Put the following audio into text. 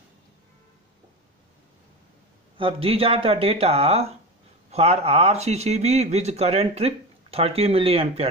Now these are the data for RCCB with current trip 30 mA.